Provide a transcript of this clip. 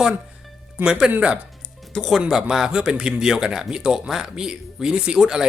คน เหมือนเป็นแบบทุกคนแบบมาเพื่อเป็นพิมพ์เดียวกันอะมิโตะมะวินิซิอุสอะไร